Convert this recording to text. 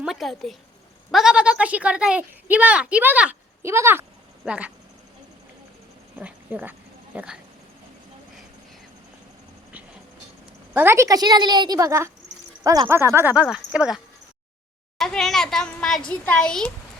गंमत करते. बघा बघा कशी करत आहे ती. बघा, ती बघा, ती बघा, बघा बघा बघा बघा, ती कशी झालेली आहे ती बघा बघा बघा बघा बघा, ते बघा. फ्रेंड, आता माझी ताई.